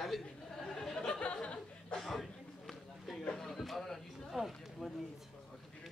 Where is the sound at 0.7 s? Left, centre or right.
Centre.